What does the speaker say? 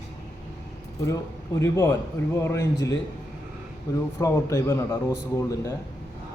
ഒരു പവൻ റേഞ്ചിൽ ഒരു ഫ്ലവർ ടൈപ്പ് തന്നെ കേട്ടോ, റോസ് ഗോൾഡിന്റെ.